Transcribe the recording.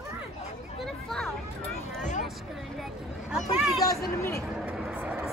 It's gonna fall. I'll put you guys in a minute.